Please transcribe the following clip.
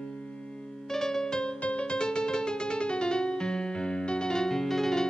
(no speech)